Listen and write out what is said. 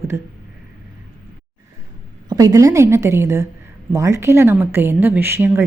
அப்போ இதுலேருந்து என்ன தெரியுது? வாழ்க்கையில் நமக்கு எந்த விஷயங்கள்